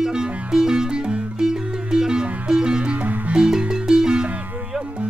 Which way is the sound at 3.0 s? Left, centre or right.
Right.